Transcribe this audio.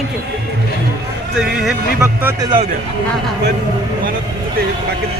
हे मी बघतो ते जाऊ द्या, पण मला तुमचं ते बाकीचं.